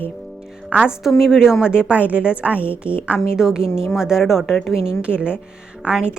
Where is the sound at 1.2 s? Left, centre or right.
Centre.